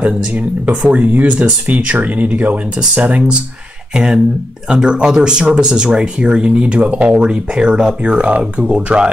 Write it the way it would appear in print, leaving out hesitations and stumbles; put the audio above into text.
Before you use this feature, you need to go into settings, and under other services right here, you need to have already paired up your Google Drive.